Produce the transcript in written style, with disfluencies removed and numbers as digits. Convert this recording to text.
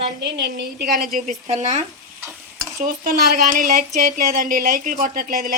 అండి, నేను నీట్గానే చూపిస్తున్నా. చూస్తున్నారు కానీ లైక్ చేయట్లేదండి, లైక్లు కొట్టట్లేదు.